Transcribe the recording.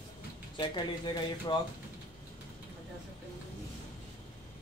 Check कर लीजिएगा ये फ्रॉक।